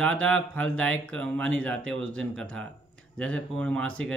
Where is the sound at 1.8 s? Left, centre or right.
Right.